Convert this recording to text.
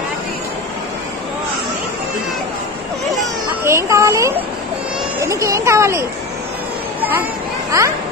ఏం కావాలి నీకు? ఏం కావాలి?